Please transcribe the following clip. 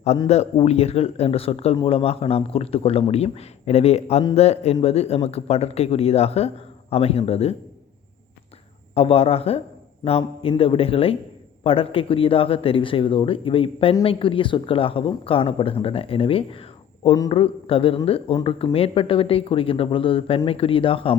அந்த ஊழியர்கள் என்ற சொற்கள் மூலமாக நாம் குறித்து கொள்ள முடியும். எனவே அந்த என்பது எமக்கு படர்க்கைக்குரியதாக அமைகின்றது. அவ்வாறாக நாம் இந்த விடைகளை படர்க்கைக்குரியதாக தெரிவு செய்வதோடு இவை பன்மைக்குரிய சொற்களாகவும் காணப்படுகின்றன. எனவே ஒன்று தவிர்ந்து ஒன்றுக்கு மேற்பட்டவற்றை குறிக்கின்ற பொழுது அது பன்மைக்குரியதாக.